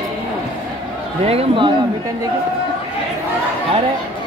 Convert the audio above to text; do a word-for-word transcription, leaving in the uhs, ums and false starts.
देख मिटन देखो। अरे।